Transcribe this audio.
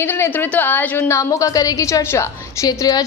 केंद्रीय नेतृत्व आज उन नामों का करेगी चर्चा। क्षेत्रीय।